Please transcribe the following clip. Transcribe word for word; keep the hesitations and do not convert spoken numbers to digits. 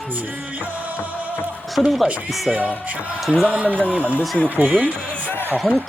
그 크루가 있어요. 김상헌 단장이 만드신 곡은 다 허니.